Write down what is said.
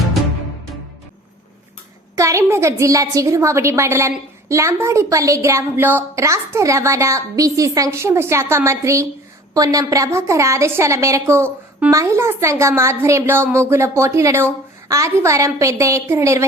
కరీంనగర్ జిల్లా చిగురుమామిడి మండలం లంబాడిపల్లి గ్రామంలో రాష్ట్ర రవాణా బీసీ సంక్షేమ శాఖ మంత్రి పొన్నం ప్రభాకర్ ఆదేశాల మేరకు మహిళా సంఘం ఆధ్వర్యంలో ముగ్గుల పోటీలను ఆదివారం పెద్ద ఎత్తున.